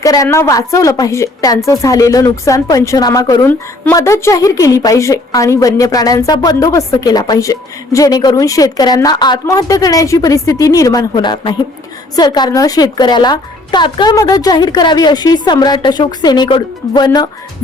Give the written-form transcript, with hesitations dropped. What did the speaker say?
शेतकऱ्यांना वाचवलं पाहिजे, त्यांचं झालेलं नुकसान पंचनामा करून मदत जाहीर केली पाहिजे आणि वन्य प्राण्यांचा बंदोबस्त केला पाहिजे, जेणेकरून शेतकऱ्यांना आत्महत्या करण्याची परिस्थिती निर्माण होणार नाही. सरकारनं शेतकऱ्याला तात्काळ मदत जाहीर करावी अशी सम्राट अशोक सेनेकडून वन.